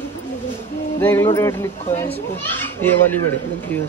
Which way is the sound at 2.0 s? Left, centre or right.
Left.